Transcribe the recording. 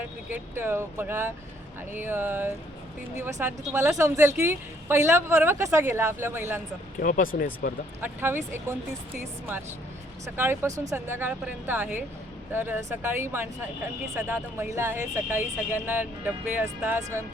Cricket बघा आणि 3 दिवसात तुम्हाला समजेल की पहिला पर्व कसा गेला आपल्या महिलांचा. केव्हापासून आहे स्पर्धा? 28, 29, 30 मार्च, सकाळीपासून संध्याकाळपर्यंत आहे. तर सकाळी माणसा, कारण की सदा आता महिला आहे, सकाळी सगळ्यांना डबे असतात, स्वयंपाक.